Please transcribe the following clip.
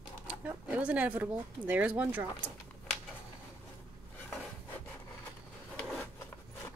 Yep, it was inevitable. There's one dropped.